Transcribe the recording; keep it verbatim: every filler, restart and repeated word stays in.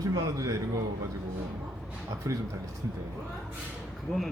삼십만 원 주냐 이런 거 가지고 악플이 좀 달렸던데. 그거는.